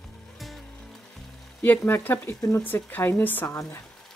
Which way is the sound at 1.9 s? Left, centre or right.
Left.